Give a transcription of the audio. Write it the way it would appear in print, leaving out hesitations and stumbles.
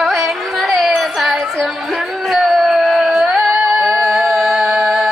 ꞌhéng ꞌmá đê sai sương ꞌnặn ơi.